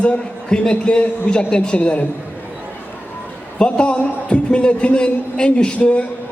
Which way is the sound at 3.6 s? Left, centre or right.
Left.